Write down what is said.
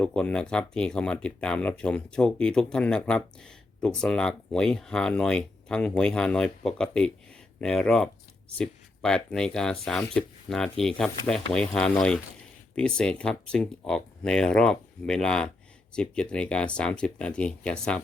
ทุกคนนะครับที่เข้ามาติดตามรับชมโชคดีทุกท่านนะครับ ตุกสลากหวยฮานอย ทั้งหวยฮานอยปกติในรอบ 18:30 นาทีครับและหวยฮานอย พิเศษครับซึ่งออกในรอบเวลา 17:30 นาทีจะทราบ